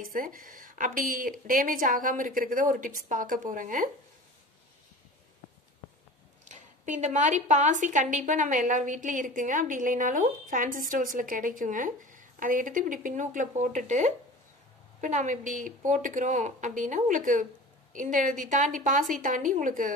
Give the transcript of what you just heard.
அப்படி டேமேஜ் ஆகாமல் இருக்கிறதுக்கு தான் ஒரு டிப்ஸ் பார்க்க போகிறேங்க. இப்போ இந்த மாதிரி பாசி கண்டிப்பாக நம்ம எல்லார் வீட்லேயும் இருக்குங்க. அப்படி இல்லைனாலும் ஃபேன்சி ஸ்டோர்ஸில் கிடைக்குங்க. அதை எடுத்து இப்படி பின்னூக்கில் போட்டுட்டு இப்போ நாம் இப்படி போட்டுக்கிறோம் அப்படின்னா உங்களுக்கு இந்த இதை தாண்டி பாசி தாண்டி உங்களுக்கு.